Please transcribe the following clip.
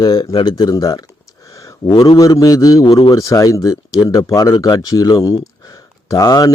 நடித்திருந்தார். ஒருவர் மீது ஒருவர் சாய்ந்து என்ற பாடல் காட்சியிலும் தானே.